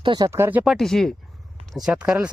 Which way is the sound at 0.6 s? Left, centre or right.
Centre.